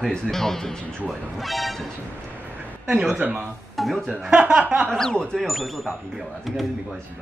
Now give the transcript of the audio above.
也是靠整形出来的，整形。那你有整吗？我没有整啊，但是我真有合作打皮秒啦，这应该是没关系吧。